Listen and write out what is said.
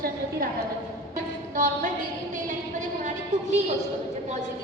वरती राहावं. Normal day to day लाईफमध्ये होणारी कुठलीही गोष्ट म्हणजे पॉझिटिव्ह.